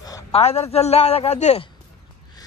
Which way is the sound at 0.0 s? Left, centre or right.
Centre.